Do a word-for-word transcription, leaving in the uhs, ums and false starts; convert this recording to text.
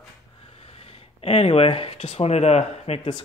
Anyway, just wanted to make this